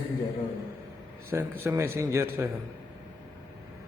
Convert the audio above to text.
Send ko sa Messenger sa'yo.